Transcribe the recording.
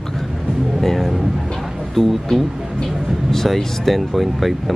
Ayan, 2-2, size 10.5.